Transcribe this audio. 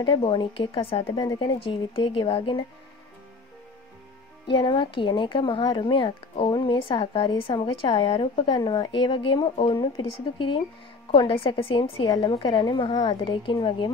බෝනික්කෙක් කසාද බැඳගෙන ජීවිතේ ගෙවාගෙන යනවා කියන එක මහා අරුමයක්. ඔවුන් මේ සහකාරිය සමග ඡායාරූප ගන්නවා. ඒ වගේම ඔවුන්ව පිරිසිදු කිරීම, කොණ්ඩ සැකසීම් සියල්ලම කරන්නේ මහා ආදරයකින් වගේම.